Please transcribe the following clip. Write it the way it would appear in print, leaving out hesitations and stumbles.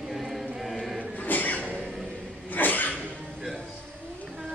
Yes.